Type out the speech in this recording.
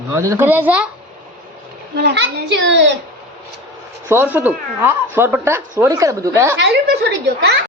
કરે છે. સોર શું તું? સોર પટ્ટા સોરી કરે બધું કા? 40 રૂપિયા છોડી જો કા.